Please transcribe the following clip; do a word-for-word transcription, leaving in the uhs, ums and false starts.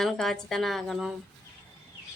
காய்ச்சி தானே ஆகணும்.